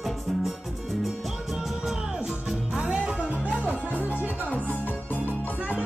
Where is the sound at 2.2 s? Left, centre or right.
Centre.